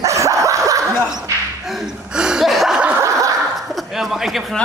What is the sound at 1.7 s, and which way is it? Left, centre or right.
Chuckle, centre.